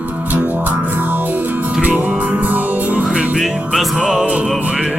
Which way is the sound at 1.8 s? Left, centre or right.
Right.